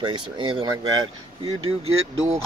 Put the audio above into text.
Space or anything like that. You do get dual